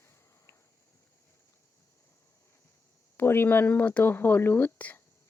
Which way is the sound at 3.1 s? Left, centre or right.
Left.